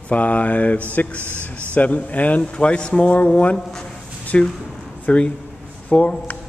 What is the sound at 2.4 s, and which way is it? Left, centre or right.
Speech, left.